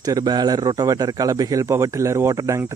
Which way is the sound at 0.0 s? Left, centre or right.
Right.